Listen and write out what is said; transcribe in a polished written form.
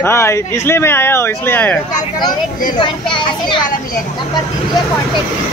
हाँ, इसलिए मैं आया हूँ, इसलिए आया. डायरेक्ट दुकान पे आए हैं ना, वाला मिलेगा. नंबर दीजिए, कॉन्टेक्ट.